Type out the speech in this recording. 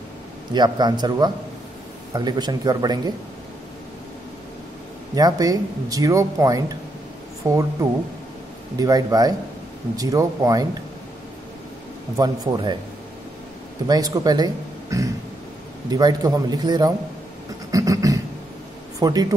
ये आपका आंसर हुआ। अगले क्वेश्चन की ओर बढ़ेंगे। यहाँ पे 0.42 डिवाइड बाय 0.14 है, तो मैं इसको पहले डिवाइड के हम लिख ले रहा हूँ। 42।